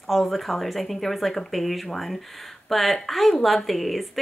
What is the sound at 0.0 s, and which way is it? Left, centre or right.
A woman's voice, centre.